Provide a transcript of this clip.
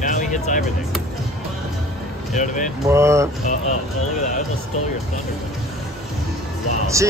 Now he hits everything. You know what I mean? What? Oh, look at that. I almost stole your thunder. Wow. See,